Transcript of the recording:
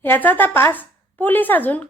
याचा तपास पोलीस अजून.